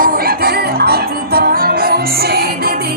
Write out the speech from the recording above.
Multã, atâta am shi.